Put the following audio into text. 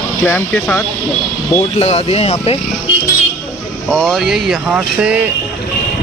Clamp के साथ bolt लगा दिए यहाँ पे, और ये यहाँ से।